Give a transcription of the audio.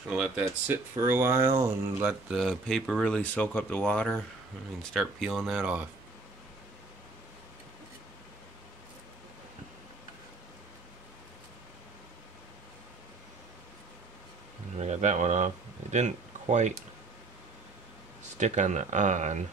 I'll let that sit for a while and let the paper really soak up the water and start peeling that off. I got that one off. It didn't quite stick on the on.